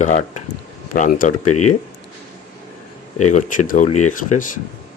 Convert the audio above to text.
ঘাট প্রান্তর পেরিয়ে এগোচ্ছে ধৌলি এক্সপ্রেস।